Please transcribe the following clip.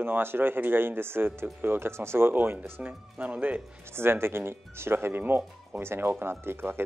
のは白いヘビがいいんですっていうお客様すごい多いんですね。なので必然的に白ヘビもお店に多くなっていくわけ。